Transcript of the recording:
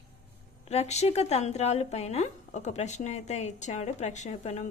రక్షక తంత్రాలు పైన ఒక ప్రశ్న అయితే ఇచ్చాడు ప్రక్షేపణం.